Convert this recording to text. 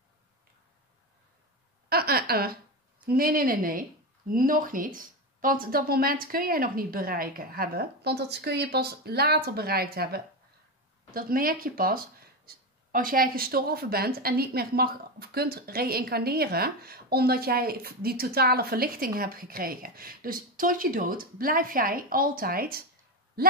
Nee, nee, nee, nee. Nog niet. Want dat moment kun jij nog niet bereiken hebben. Want dat kun je pas later bereikt hebben. Dat merk je pas als jij gestorven bent en niet meer mag of kunt reïncarneren, omdat jij die totale verlichting hebt gekregen. Dus tot je dood blijf jij altijd.